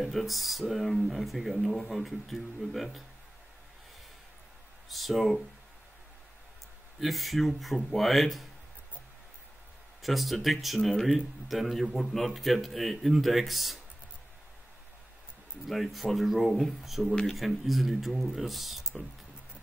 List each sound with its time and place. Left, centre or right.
0.0 s speech: centre
4.8 s speech: centre
7.0 s speech: centre
10.0 s speech: centre
15.6 s speech: centre